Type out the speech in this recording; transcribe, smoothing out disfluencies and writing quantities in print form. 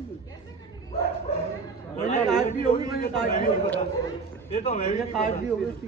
काट दी होगी, मैंने काट दी होगी, ये तो मैं भी काट दी होगी।